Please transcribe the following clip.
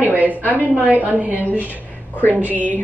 Anyways, I'm in my unhinged, cringy